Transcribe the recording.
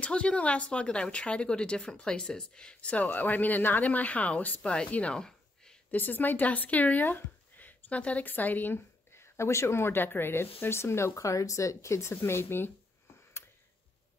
I told you in the last vlog that I would try to go to different places. So, I mean, and not in my house, but you know, this is my desk area. It's not that exciting. I wish it were more decorated. There's some note cards that kids have made me.